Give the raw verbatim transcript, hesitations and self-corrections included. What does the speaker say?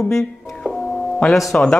Olha só, dá